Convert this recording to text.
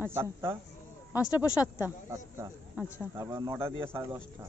আচ্ছা। 7টা। 5টার পর 7টা। 7টা। আচ্ছা। তারপর 9টা দিয়ে 10:30।